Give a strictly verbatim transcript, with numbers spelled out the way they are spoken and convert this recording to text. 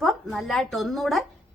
നല്ലതായിട്ടൊന്നുകൂടെ.